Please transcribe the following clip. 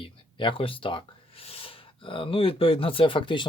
Якось так. Ну, відповідно, це фактично.